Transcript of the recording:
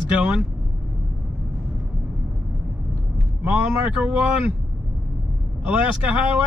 Going. Mile marker 1, Alaska Highway.